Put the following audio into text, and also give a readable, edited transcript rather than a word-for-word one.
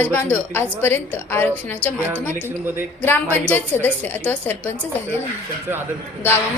बांधव आजपर्यंत आरक्षणाच्या माध्यमातून ग्रामपंचायत सदस्य अथवा सरपंच झालेले नाही. त्यांचा आदर. गावामध्ये.